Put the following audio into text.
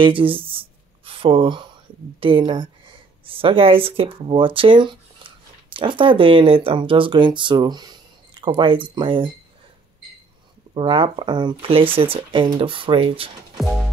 Veggies for dinner. So guys, keep watching. After doing it, I'm just going to cover it with my wrap and place it in the fridge.